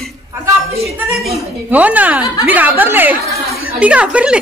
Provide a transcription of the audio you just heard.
अगं, आपली शीतल आहे ती. हो ना, मी घाबरले, मी घाबरले.